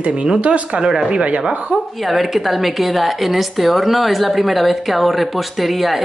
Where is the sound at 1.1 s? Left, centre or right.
Right.